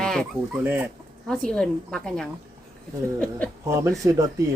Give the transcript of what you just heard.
ตัวผู้ตัวแรก เขาสิเอิญบักกันหยัง เออ พอมันซื้อดอตตี้